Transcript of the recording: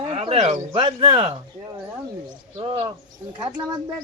આપણે ઊભા જ ના. એવું એમ ને? તો. અને ખાટલામાં જ.